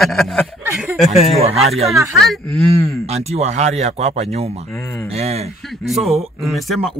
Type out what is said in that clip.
Nyuma. Auntie wa Harrier yuko. Auntie wa Harrier ako hapa nyuma. So umesema.